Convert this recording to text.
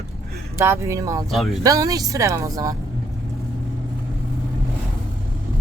Daha büyüğünü mü alacağım? Daha büyüğünü. Ben onu hiç süremem o zaman.